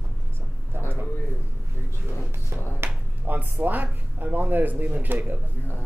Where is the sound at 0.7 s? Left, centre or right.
Right.